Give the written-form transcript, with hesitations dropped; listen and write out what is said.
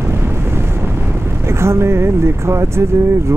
এখানে লেখা আছে যে